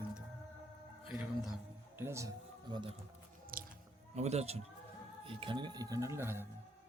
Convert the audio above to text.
কিন্তু এইরকম থাকবে, ঠিক আছে? এবার দেখো, বুঝতে পারছো? এইখানে লেখা যাবে।